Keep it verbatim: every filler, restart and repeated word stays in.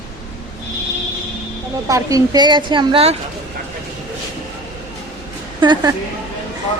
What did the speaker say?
চলো, পার্কিং পেয়ে গেছি আমরা।